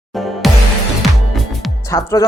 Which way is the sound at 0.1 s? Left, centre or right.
Centre.